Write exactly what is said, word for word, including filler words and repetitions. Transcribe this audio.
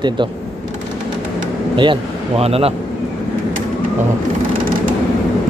Ito. Ayan, kuha na na. Oh.